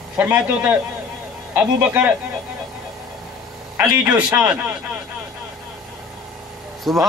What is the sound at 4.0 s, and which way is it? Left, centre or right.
Speech, centre.